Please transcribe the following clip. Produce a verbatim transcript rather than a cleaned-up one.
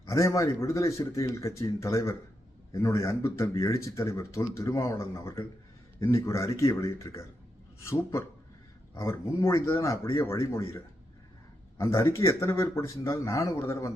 அதே மாதிரி விடுதலை சிறுத்தைகள் கட்சியின் தலைவர், என்னுடைய அன்பு தம்பி எழுச்சி தலைவர் தொல் திருமாவளவன் அவர்கள் இன்னைக்கு ஒரு அறிக்கையை வெளியிட்டிருக்கார். சூப்பர். அவர் முன்மொழிந்ததை நான் அப்படியே வழிமொழிகிறேன். அந்த அறிக்கையை எத்தனை பேர் படிச்சிருந்தாலும் நானும் ஒரு தடவை அந்த